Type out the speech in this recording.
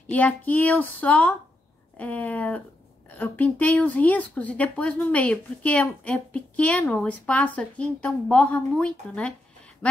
E aqui eu só eu pintei os riscos e depois no meio, porque é pequeno o espaço aqui, então borra muito, né?